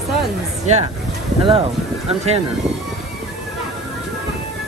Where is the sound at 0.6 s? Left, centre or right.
Centre.